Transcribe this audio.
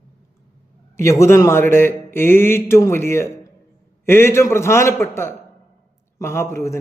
യഹൂദന്മാരുടെ ഏറ്റവും വലിയ, ഏറ്റവും പ്രധാനപ്പെട്ട മഹാപുരോഹിതൻ.